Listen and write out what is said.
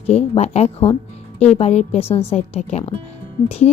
বা এখন এই বাড়ির পেছন সাইডটা কেমন। ধীরে।